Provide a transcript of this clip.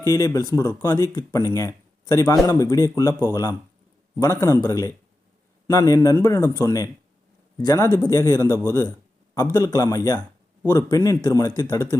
கீழே bell symbol இருக்கும், அதையும் கிளிக் பண்ணுங்க. சரி வாங்க, நம்ம வீடியோக்குள்ளே போகலாம். வணக்கம் நண்பர்களே. நான் என் நண்பனிடம் சொன்னேன், ஜனாதிபதியாக இருந்தபோது அப்துல் கலாம் ஐயா ஒரு பெண்ணின் திருமணத்தை தடுத்து